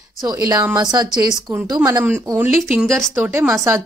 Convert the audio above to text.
So ఇలా massage చేసుకుంటూ మనం ఓన్లీ ఫింగర్స్ తోటే మసాజ్.